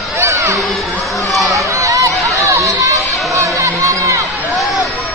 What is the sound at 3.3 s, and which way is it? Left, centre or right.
Crowd, right.